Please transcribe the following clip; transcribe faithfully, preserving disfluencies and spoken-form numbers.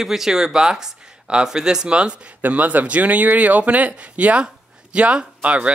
Super Chewer box uh, for this month, the month of June. Are you ready to open it? Yeah? Yeah? All right.